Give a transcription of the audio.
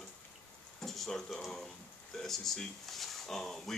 To start the SEC. We